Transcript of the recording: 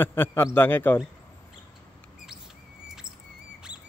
Adda ngay, kawan.